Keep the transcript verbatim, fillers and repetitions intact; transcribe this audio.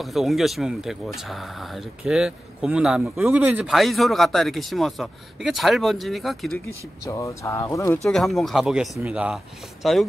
그래서 옮겨 심으면 되고. 자, 이렇게 고무나무, 여기도 이제 바이소를 갖다 이렇게 심었어. 이게 잘 번지니까 기르기 쉽죠. 자, 그럼 이쪽에 한번 가보겠습니다. 자, 여기.